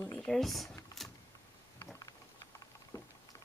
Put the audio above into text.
Milliliters.